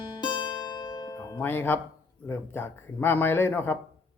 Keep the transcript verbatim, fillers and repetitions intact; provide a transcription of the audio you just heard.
เอาไหมครับ เริ่มจากขึ้นมาใหม่เลยเนาะครับ